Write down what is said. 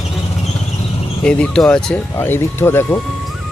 এই দিকটাও আছে, আর এই দিকটাও দেখো।